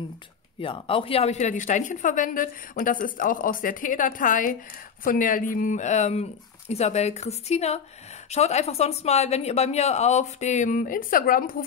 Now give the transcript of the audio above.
Und ja, auch hier habe ich wieder die Steinchen verwendet und das ist auch aus der T-Datei von der lieben Isabel Christina. Schaut einfach sonst mal, wenn ihr bei mir auf dem Instagram-Profil